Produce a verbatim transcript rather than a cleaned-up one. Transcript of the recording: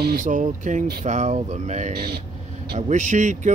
Comes old King Foul the Mane. I wish he'd go.